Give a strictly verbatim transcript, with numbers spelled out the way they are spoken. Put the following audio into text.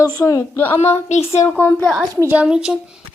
Son yüklü ama bilgisayarı komple açmayacağım için.